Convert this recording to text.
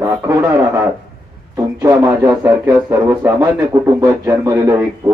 दाखवणार आहात. तुमच्या माझ्यासारख्या सर्वसामान्य कुटुंबात जन्मलेलं एक.